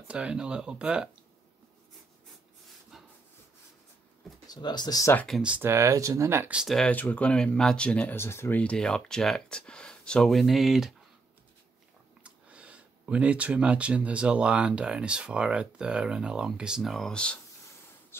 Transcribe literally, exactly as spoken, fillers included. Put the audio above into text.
Down a little bit. So that's the second stage, and the next stage we're going to imagine it as a three D object. So we need we need to imagine there's a line down his forehead there and along his nose.